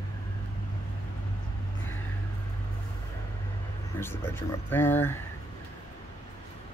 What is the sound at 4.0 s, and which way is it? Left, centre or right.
Speech, centre.